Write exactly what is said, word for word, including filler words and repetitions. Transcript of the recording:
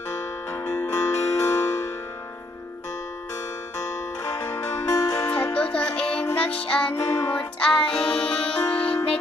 ถ้าตัวเธอเองรักฉันหมดใจ ใน